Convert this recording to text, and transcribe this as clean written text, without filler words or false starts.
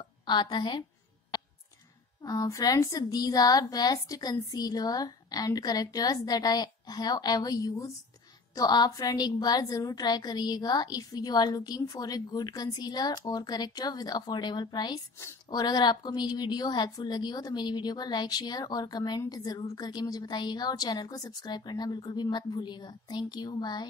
आता है। Friends, these are best concealer and correctors that I have ever used. तो आप फ्रेंड एक बार ज़रूर ट्राई करिएगा if you are looking for a good concealer और corrector with affordable price. और अगर आपको मेरी वीडियो हेल्पफुल लगी हो तो मेरी वीडियो को लाइक, शेयर और कमेंट ज़रूर करके मुझे बताइएगा और चैनल को सब्सक्राइब करना बिल्कुल भी मत भूलिएगा। Thank you, bye.